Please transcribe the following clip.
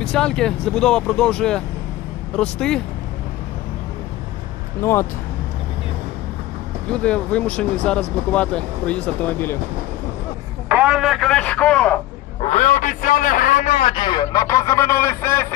Обіцянки, забудова продовжує рости. Ну от, люди вимушені зараз блокувати проїзд автомобілів. Пане Кличко, ви обіцяли громаді на позаминулій сесії.